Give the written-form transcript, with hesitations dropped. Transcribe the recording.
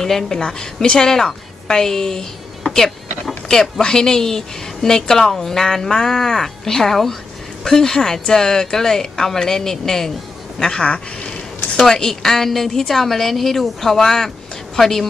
เล่นไปละ ไม่ใช่เลยหรอก ไป เก็บไว้ ในกล่องนานมาก แล้วเพิ่งหาเจอก็เลยเอามาเล่นนิดนึงนะคะ ส่วนอีกอันหนึ่งที่จะเอามาเล่นให้ดูเพราะว่าพอดี